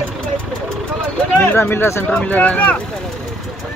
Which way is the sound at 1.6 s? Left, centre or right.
Left.